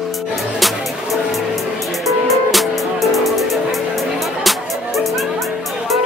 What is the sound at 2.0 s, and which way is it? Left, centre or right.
Music, centre.